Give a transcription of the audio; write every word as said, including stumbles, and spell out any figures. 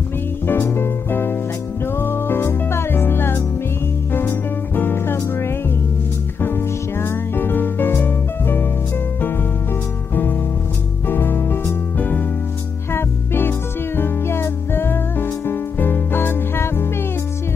Me like nobody's loved me. Come rain, come shine. Happy together, unhappy.